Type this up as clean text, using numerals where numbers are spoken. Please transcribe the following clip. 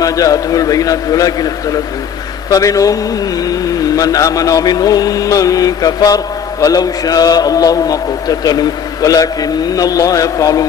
جاءتهم البينات ولكن اختلفوا فمنهم من آمن ومنهم من كفر ولو شاء الله ما اقتتلوا ولكن الله يفعل.